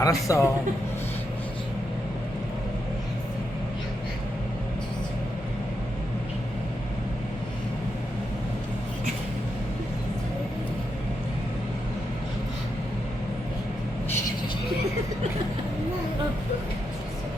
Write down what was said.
알았어.